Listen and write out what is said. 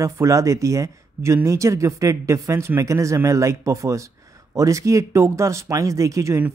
फुला देती है, जो nature gifted defence mechanism है लाइक पफर्स। और इसकी ये टोकदार स्पाइंस देखिए जो।